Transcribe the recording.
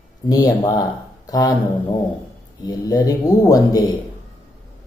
ನಿಯಮ ಕಾನೂನು ಎಲ್ಲರಿಗೂ ಒಂದೇ.